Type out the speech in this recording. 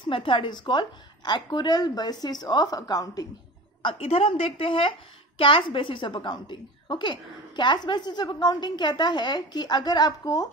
Method is called accrual basis of accounting. अब इधर हम देखते हैं cash basis of accounting. Okay, cash basis of accounting कहता है कि अगर आपको